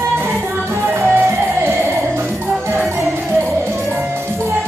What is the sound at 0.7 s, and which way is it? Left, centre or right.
Music, right.